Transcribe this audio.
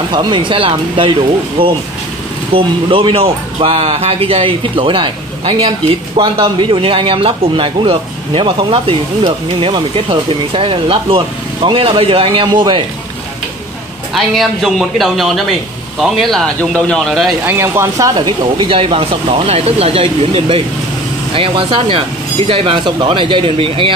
Phẩm mình sẽ làm đầy đủ gồm cùng domino và hai cái dây phít lỗi này. Anh em chỉ quan tâm, ví dụ như anh em lắp cùng này cũng được, nếu mà không lắp thì cũng được, nhưng nếu mà mình kết hợp thì mình sẽ lắp luôn. Có nghĩa là bây giờ anh em mua về, anh em dùng một cái đầu nhọn cho mình, có nghĩa là dùng đầu nhọn ở đây, anh em quan sát ở cái chỗ cái dây vàng sọc đỏ này, tức là dây chuyển điện bình. Anh em quan sát nha, cái dây vàng sọc đỏ này dây điện bình anh em.